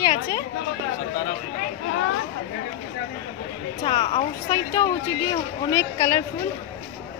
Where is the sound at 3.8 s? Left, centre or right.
Centre.